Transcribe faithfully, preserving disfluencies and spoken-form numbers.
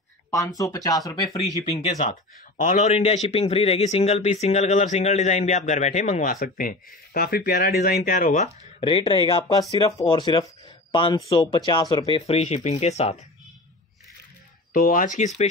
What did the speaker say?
पांच सौ पचास रुपए फ्री शिपिंग के साथ। All over India shipping free रहेगी। Single piece, single colour, single design भी आप घर बैठे मंगवा सकते हैं। काफी प्यारा डिजाइन तैयार होगा। रेट रहेगा आपका सिर्फ और सिर्फ पांच सौ पचास रुपए फ्री शिपिंग के साथ। तो आज की स्पेशल।